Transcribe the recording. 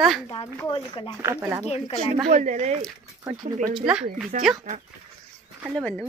तपाईँलाई अब एकछिनमा कन्टिन्यू गर्छु ल भिडियो। हेलो भन्नु।